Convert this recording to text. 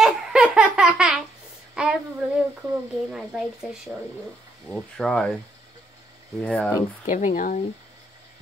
I have a really cool game I'd like to show you. We'll try. We have Thanksgiving, Ollie.